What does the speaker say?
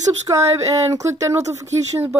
Subscribe and click that notifications button.